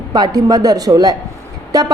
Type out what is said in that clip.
पाठिंबा दर्शवलाय. त्या.